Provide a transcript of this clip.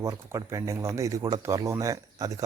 Work ఒకటి పెండింగ్లో ఉంది. ఇది కూడా త్వరలోనే అధికారులు.